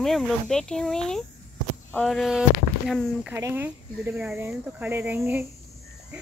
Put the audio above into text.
में हम लोग बैठे हुए हैं और हम खड़े हैं, वीडियो बना रहे हैं तो खड़े रहेंगे।